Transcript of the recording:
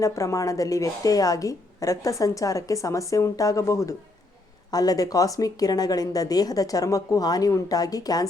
ಪ್ರಮಾಣದಲ್ಲಿ ವ್ಯತ್ಯಯ ಆಗಿ ರಕ್ತ ಸಂಚಾರಕ್ಕೆ ಸಮಸ್ಯೆ ಉಂಟಾಗಬಹುದು. ಅಲ್ಲದೆ ಕಾಸ್ಮಿಕ್ ಕಿರಣಗಳಿಂದ ದೇಹದ ಚರ್ಮಕ್ಕೂ ಹಾನಿ ಉಂಟಾಗಿ ಕ್ಯಾನ್ಸರ್.